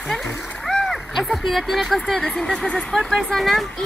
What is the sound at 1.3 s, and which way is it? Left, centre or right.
Speech, centre.